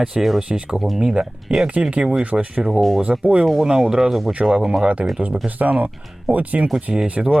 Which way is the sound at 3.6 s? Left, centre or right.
Right.